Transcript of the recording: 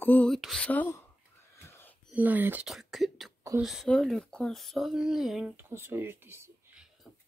Et tout ça. Là, il y a des trucs de console, il y a une autre console juste ici.